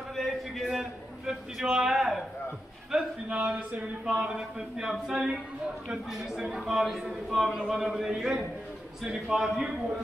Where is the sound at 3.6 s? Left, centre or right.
Right.